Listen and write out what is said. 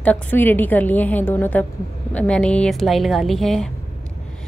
Tux भी ready कर लिए हैं दोनों तरफ, मैंने ये सिलाई लगा ली है।